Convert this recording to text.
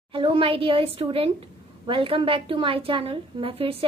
Hello my dear student, welcome back to my channel. मैं फिर से